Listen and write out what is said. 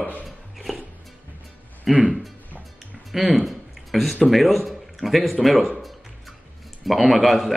Is this tomatoes? I think it's tomatoes. But oh my god, this is